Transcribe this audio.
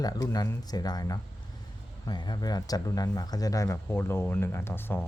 แหละรุ่นนั้นเสียดายเนาะ แหมถ้าไปจัดรุ่นนั้นมาเขาจะได้แบบ holo 1อันต่อ2